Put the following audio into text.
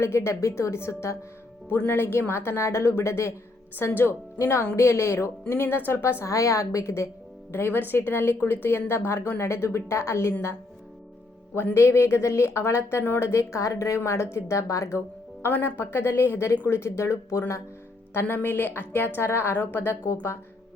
ಡಬ್ಬಿ ತೋರಿಸುತ್ತಾ ಪೂರ್ಣಳಿಗೆ ಮಾತನಾಡಲು ಬಿಡದೆ, ಸಂಜು, ನೀನು ಅಂಗಡಿಯಲ್ಲೇ ಇರು, ನಿನ್ನಿಂದ ಸ್ವಲ್ಪ ಸಹಾಯ ಆಗಬೇಕಿದೆ, ಡ್ರೈವರ್ ಸೀಟಿನಲ್ಲಿ ಕುಳಿತು ಎಂದ ಭಾರ್ಗವ್ ನಡೆದು ಬಿಟ್ಟ ಅಲ್ಲಿಂದ. ಒಂದೇ ವೇಗದಲ್ಲಿ ಅವಳತ್ತ ನೋಡದೆ ಕಾರ್ ಡ್ರೈವ್ ಮಾಡುತ್ತಿದ್ದ ಭಾರ್ಗವ್. ಅವನ ಪಕ್ಕದಲ್ಲೇ ಹೆದರಿ ಕುಳಿತಿದ್ದಳು ಪೂರ್ಣ. ತನ್ನ ಮೇಲೆ ಅತ್ಯಾಚಾರ ಆರೋಪದ ಕೋಪ.